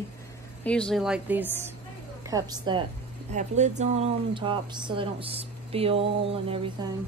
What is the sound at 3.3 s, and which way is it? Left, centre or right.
Speech, right.